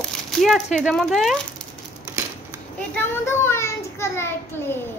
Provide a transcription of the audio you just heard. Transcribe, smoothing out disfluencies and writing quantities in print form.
কি আছে এটার মধ্যে? এটার মধ্যে orange colour clay.